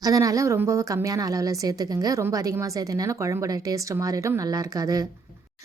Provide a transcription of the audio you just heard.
அதனால் ரொம்ப கம்மியான அளவில் சேர்த்துக்குங்க. ரொம்ப அதிகமாக சேர்த்திங்கன்னா குழம்போட டேஸ்ட்டு மாறிடும், நல்லா இருக்காது.